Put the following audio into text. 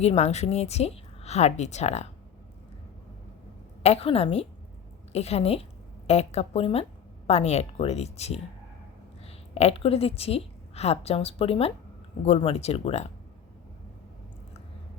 মুরগির মাংস নিয়েছি হাড্ডি ছাড়া। এখন আমি এখানে 1 কাপ পরিমাণ পানি অ্যাড করে দিচ্ছি। অ্যাড করে দিচ্ছি হাফ চামচ পরিমাণ গোলমরিচের গুঁড়া।